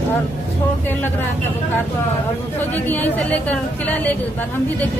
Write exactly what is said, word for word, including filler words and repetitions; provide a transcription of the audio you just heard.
और छोड़ के लग रहा था बुखार, तो अब सोचे कि यहीं से लेकर खिला ले, एक बार हम भी देख।